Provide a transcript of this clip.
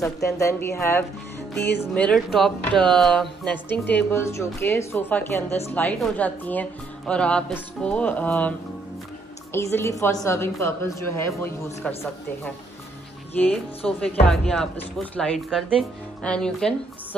सकते हैं। Then we have these mirror topped nesting tables जो कि सोफ़ा के अंदर स्लाइड हो जाती हैं और आप इसको easily for serving purpose जो है वो यूज़ कर सकते हैं। ये सोफ़े के आगे आप इसको स्लाइड कर दें and you can.